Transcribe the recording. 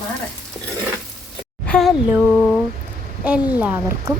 Hello, എല്ലാവർക്കും.